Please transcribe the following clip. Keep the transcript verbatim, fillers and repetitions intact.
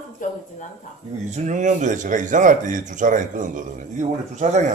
적이진 않다. 이거 이천육 년도에 제가 이장할 때 이 주차장이 끄은 거거든요. 이게 원래 주차장이.